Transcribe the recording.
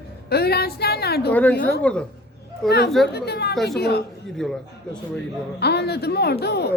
Öğrenciler nerede okuyor? Öğrenciler burada. Öğrenciler burada devam Kasım'a ediyor. gidiyorlar. Kasım'a gidiyorlar. Anladım, orada o.